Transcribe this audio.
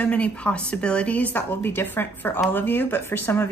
Many possibilities that will be different for all of you, but for some of